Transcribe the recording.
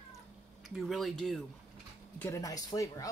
You really do get a nice flavor.